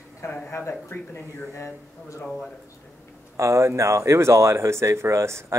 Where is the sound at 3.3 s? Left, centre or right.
Right.